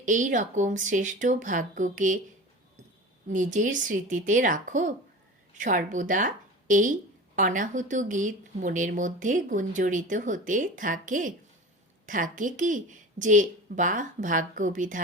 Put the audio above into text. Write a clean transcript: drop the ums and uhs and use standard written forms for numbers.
এই রকম শ্রেষ্ঠ ভাগ্যকে নিজের স্মৃতিতে রাখো। সর্বদা এই অনাহুত গীত মনের মধ্যে গুঞ্জরিত হতে থাকে। থাকে কি যে বাহ ভাগ্য বিধাতা।